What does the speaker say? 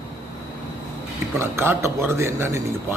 இப்போ நான் காட்ட போகிறது என்னன்னு நீங்கள்.